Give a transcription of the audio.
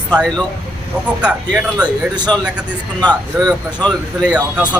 స్థాయిలో ఒక్కొక్క థియేటర్లో 7 షోలు లెక్క తీసుకున్న 21 షోలు విడుదలయ్యే అవకాశాలు.